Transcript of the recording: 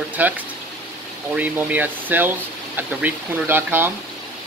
Text or email me at sales@thereefcorner.com.